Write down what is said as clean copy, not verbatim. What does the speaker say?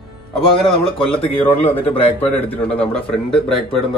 അപ്പോൾ അങ്ങനെ നമ്മൾ കൊല്ലത്ത് ഗീറോണിൽ വന്നിട്ട് ബ്രേക്ക് പാഡ് എടുത്തിട്ടുണ്ട്. നമ്മുടെ front brake pad എന്ന്